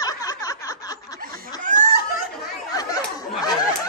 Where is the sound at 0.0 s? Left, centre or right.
Centre.